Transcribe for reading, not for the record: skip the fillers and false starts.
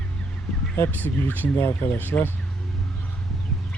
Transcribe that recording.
Hepsi gül içinde arkadaşlar.